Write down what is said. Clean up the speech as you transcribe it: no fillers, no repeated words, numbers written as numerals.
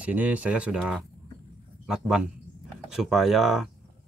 Sini saya sudah lakban supaya.